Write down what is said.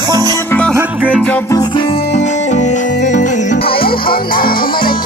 तहक जब से। घायल हम ना हमारा।